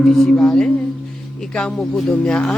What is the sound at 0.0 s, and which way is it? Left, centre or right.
Speech, centre.